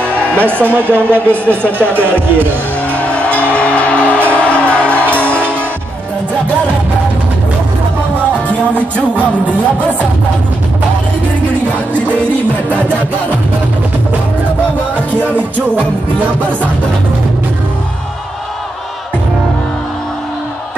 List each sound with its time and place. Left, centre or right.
0.0 s music: left
0.4 s a woman's voice: right
1.6 s speech: left
2.0 s a woman's voice: right
2.9 s music: left
15.0 s music: right